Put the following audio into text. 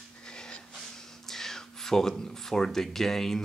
For the gain.